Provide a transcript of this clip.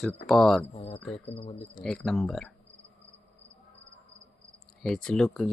Super. आता एक number दिसतंय. एक नंबर. हेच लुक.